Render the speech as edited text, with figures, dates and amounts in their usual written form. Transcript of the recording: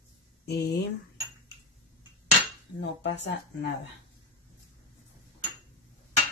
Y no pasa nada.